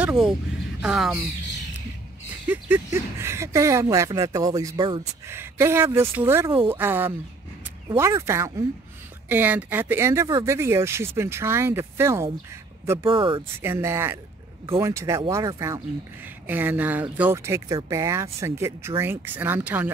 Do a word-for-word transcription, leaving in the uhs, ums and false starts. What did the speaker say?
Little, um, they, I'm laughing at all these birds. They have this little um, water fountain, and at the end of her video, she's been trying to film the birds in that, going to that water fountain, and uh, they'll take their baths and get drinks. And I'm telling you,